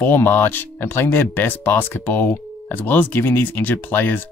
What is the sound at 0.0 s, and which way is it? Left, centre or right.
Speech, left.